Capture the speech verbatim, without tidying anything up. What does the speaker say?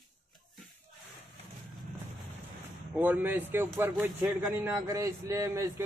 और मैं इसके ऊपर कोई छेड़खानी ना करे इसलिए मैं इसके।